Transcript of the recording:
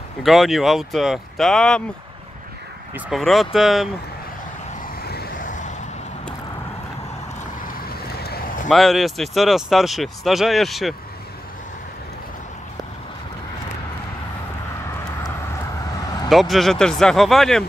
Gonił auto tam i z powrotem. Major, jesteś coraz starszy, starzejesz się. Dobrze, że też z zachowaniem.